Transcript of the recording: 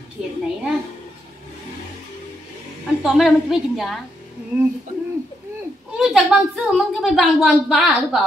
เขตไหนนะ มันตอบไม่ได้มันจะไม่กินยา มึงรู้จักบางซื่อมึงก็ไปบางบอนบ้าหรือเปล่า